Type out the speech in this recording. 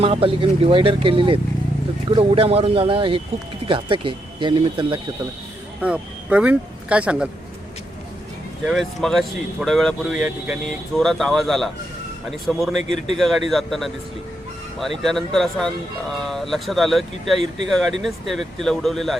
महापालिकेने डिवायडर केलेले आहेत, तर तिकडं उड्या मारून जाणं हे खूप किती घातक आहे या निमित्तानं लक्षात आलं. प्रवीण, काय सांगाल? ज्यावेळेस मगाशी थोड्या वेळापूर्वी या ठिकाणी एक जोरात आवाज आला आणि समोरून एक इर्टिगा गाडी जाताना दिसली आणि त्यानंतर असं लक्षात आलं की त्या इर्टिगा गाडीनेच त्या व्यक्तीला उडवलेलं आहे.